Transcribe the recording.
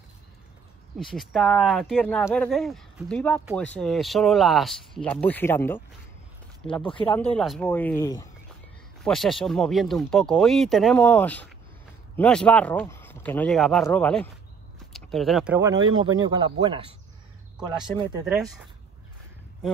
Y si está tierna, verde, viva, pues solo las voy girando. Las voy girando y las voy, pues eso, moviendo un poco. Hoy tenemos, no es barro, porque no llega a barro, ¿vale? Pero bueno, hoy hemos venido con las buenas, con las MT3.